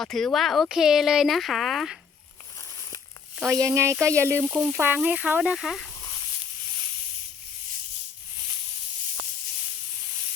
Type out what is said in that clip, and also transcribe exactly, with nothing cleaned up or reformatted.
ถือว่าโอเคเลยนะคะ ก็ยังไงก็อย่าลืมคุมฟางให้เขานะคะ